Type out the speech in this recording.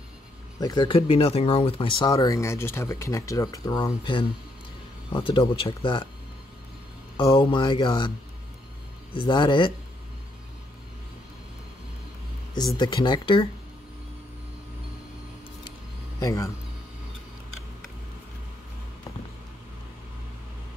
Like, there could be nothing wrong with my soldering, I just have it connected up to the wrong pin. I'll have to double check that. Oh my god. Is that it? Is it the connector? Hang on.